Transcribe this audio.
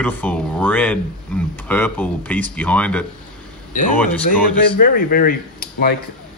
Beautiful red and purple piece behind it. Yeah, gorgeous, gorgeous. They're very, very, like,